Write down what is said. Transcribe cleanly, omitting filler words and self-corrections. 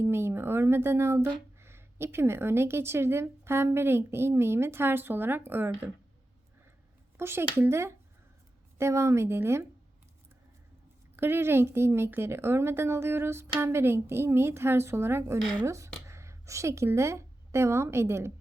İlmeğimi örmeden aldım. İpimi öne geçirdim. Pembe renkli ilmeğimi ters olarak ördüm. Bu şekilde devam edelim. Gri renkli ilmekleri örmeden alıyoruz. Pembe renkli ilmeği ters olarak örüyoruz. Bu şekilde devam edelim.